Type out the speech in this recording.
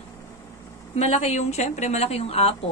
Malaki yung, syempre, malaki yung apple.